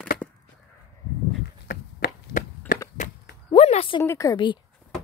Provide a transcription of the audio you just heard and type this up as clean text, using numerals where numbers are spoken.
1-0 to Kirby.